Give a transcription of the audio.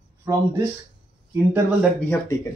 from this interval that we have taken.